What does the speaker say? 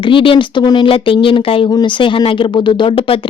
Ingredients ತಗೊಂಡಿಲ್ಲ, ತೆಂಗಿನಕಾಯಿ, ಹುಣಸೆ ಹಣ್ಣು ಆಗಿರ್ಬೋದು, ದೊಡ್ಡ ಪತ್ರೆ.